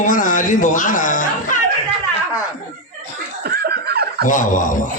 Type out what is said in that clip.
म्हणा, लिंब म्हणा. वा वा वा.